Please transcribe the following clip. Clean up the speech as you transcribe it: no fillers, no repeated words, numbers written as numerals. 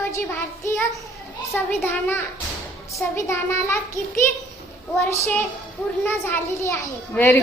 रोजी भारतीय संविधानाला किती वर्षे पूर्ण झालेली आहे? व्हेरी.